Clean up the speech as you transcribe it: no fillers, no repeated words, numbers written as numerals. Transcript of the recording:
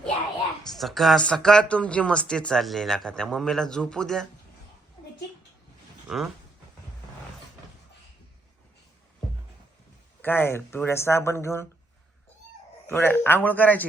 सकाळ सकाळ तुमची मस्ती चालली का? त्या मम्मीला झोपू द्या. हं? काय पिवळ्या साबण घेऊन पिवळ्या आंघोळ करायची.